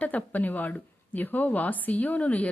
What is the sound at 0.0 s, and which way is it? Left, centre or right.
A woman's voice, left.